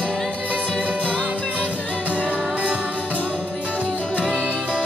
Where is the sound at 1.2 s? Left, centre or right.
Right.